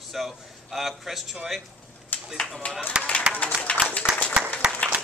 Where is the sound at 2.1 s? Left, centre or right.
Left.